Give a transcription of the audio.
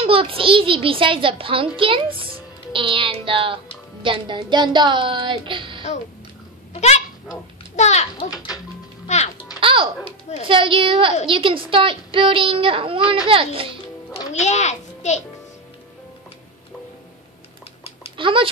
Looks easy besides the pumpkins and dun dun dun dun. Oh, I got the wow. Oh, so you can start building one of those. Oh yeah, sticks. How much